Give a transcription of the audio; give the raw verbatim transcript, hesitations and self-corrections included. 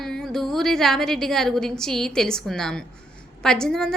దువ్వూరి రామిరెడ్డి గారి గురించి తెలుసుకుందాము. పద్దెనిమిది వందల.